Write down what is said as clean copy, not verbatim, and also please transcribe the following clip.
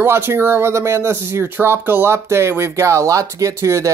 You're watching Euro Weatherman. This is your tropical update. We've got a lot to get to today.